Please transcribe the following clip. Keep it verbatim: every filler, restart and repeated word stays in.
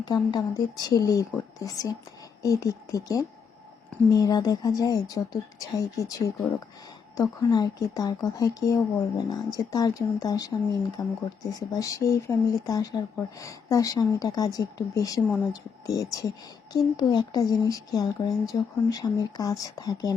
ইনকামটা আমাদের ছেলেই করতেছে। এই দিক থেকে মেয়েরা দেখা যায় যত ইচ্ছাই কিছুই করুক, তখন আর কি তার কথায় কেউ বলবে না যে তার জন্য তার স্বামী ইনকাম করতেছে, বা সেই ফ্যামিলিতে আসার পর তার স্বামীটা কাজে একটু বেশি মনোযোগ দিয়েছে। কিন্তু একটা জিনিস খেয়াল করেন, যখন স্বামীর কাজ থাকে।